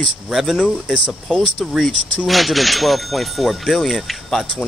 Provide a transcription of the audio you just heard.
Revenue is supposed to reach 212.4 billion by